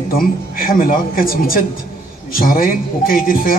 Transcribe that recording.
حملة كتمتد شهرين وكيدير فيها.